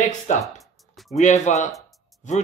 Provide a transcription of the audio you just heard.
Next up, we have a